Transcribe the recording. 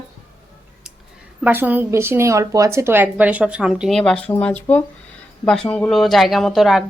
বাসন বেশি নেই, অল্প আছে, তো একবারে সব সামটে নিয়ে বাসন মাজবো, বাসনগুলো জায়গা মতো রাখবো।